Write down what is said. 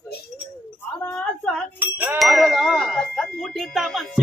ஆனால் சாமி கண்மூட்டி தமன்.